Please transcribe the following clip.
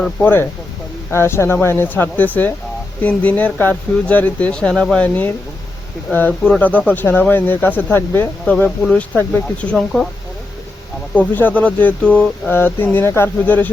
পরে সেনাবাহিনী ছাড়তেছে। 3 দিনের কারফিউ জারিতে সেনাবাহিনীর পুরোটা দখল সেনাবাহিনীর কাছে থাকবে, তবে পুলিশ থাকবে কিছু সংখ্যক। অফিস আদালত যেহেতু 3 দিনের কারফিউ জারি।